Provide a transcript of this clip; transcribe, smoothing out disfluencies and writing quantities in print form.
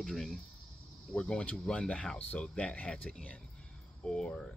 Were going to run the house, so that had to end. Or